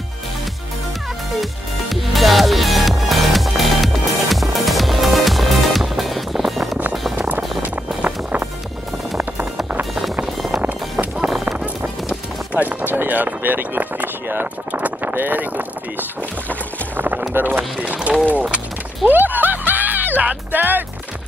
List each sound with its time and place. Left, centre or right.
1.4 s music: centre
7.6 s music: right
10.3 s music: centre
10.6 s music: right
11.2 s a sound: centre
12.5 s a sound: right
16.9 s boat: right
17.3 s speech: right
17.7 s run: right
19.0 s music: right